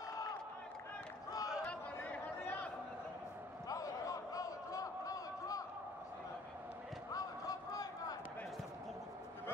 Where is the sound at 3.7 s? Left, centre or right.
Left.